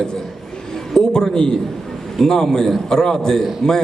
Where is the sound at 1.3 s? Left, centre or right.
Centre.